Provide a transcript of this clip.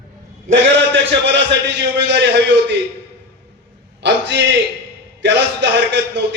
नगराध्यक्ष पदासाठी जी उमेदवारी हवी होती आमची, त्याला सुद्धा हरकत नव्हती.